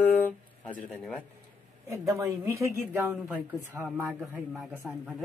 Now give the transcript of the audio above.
हजुर, धन्यवाद। एकदमै मिठो गीत गाउनु भएको छ, माग है माग सान भनेर।